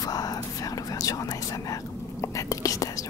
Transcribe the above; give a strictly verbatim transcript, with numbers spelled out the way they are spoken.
On va faire l'ouverture en A S M R, la dégustation.